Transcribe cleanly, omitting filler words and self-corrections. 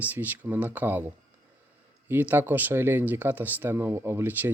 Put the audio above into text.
Свічками накалу. І також реле індикатор системи облічення.